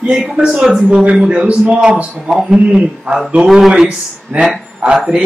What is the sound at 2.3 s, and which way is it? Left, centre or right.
Speech, centre.